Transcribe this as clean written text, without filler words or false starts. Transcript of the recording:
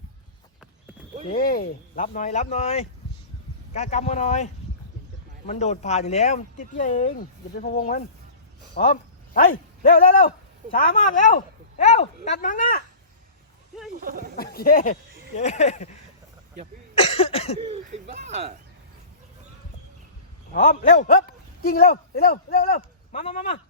โอเครับหน่อยรับหน่อย กากำมาหน่อย มันโดดผ่านอยู่แล้วมันเตี้ยๆเองอย่าไปพะวงมัน พร้อมไปเร็วเร็วเร็วช้ามากเร็วเร็วตัดมาข้างหน้า โอเคโอเค ไอ้บ้า พร้อมเร็วเฮ้ยจริงเร็วเร็วเร็วเร็วมามามามา